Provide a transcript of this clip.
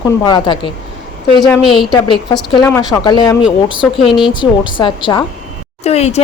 ভরা থাকে। তো এই যে আমি এইটা ব্রেকফাস্ট খেলাম, আর সকালে আমি ওটসও খেয়ে নিয়েছি, ওটস আর চা। তো এই যে।